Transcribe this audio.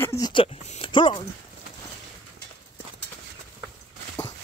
진짜. 졸라.